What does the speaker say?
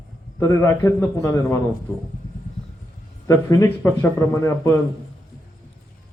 तरी राखेतनं पुन्हा निर्माण होतो. त्या फिनिक्स पक्षाप्रमाणे आपण.